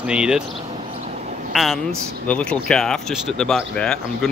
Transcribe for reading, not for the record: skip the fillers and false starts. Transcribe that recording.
Needed. And the little calf just at the back there, I'm going